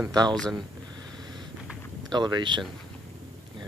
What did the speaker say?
1,000 elevation.